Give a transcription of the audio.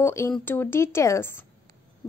Into details.